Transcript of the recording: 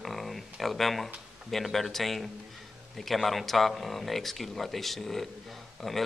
Alabama being a better team, they came out on top. They executed like they should.